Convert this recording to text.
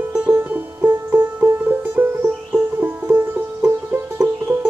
(no speech)